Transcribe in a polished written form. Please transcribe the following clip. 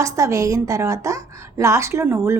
కాస్త వేగిన తర్వాత లాస్ట్లో నువ్వులు.